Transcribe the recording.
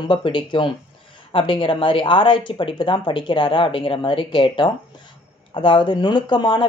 ரொம்ப பிடிக்கும் அப்படிங்கிற மாதிரி, ஆராய்ச்சி படிப்பு தான் படிக்கிறாரா அப்படிங்கிற மாதிரி கேட்டோம். அதாவது நுணுக்கமான.